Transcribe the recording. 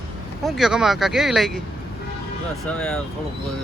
શું કયો કમા કાકા, કેવી લાગી? બસ હવે આ થોડુંક.